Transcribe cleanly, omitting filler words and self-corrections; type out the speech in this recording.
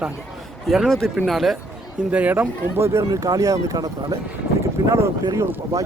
இறங்கினதுக்கு பின்னால் இந்த இடம் 9 பேர் காலியாக இருந்த காரணத்தினால இதுக்கு பின்னால் ஒரு பெரிய ஒரு.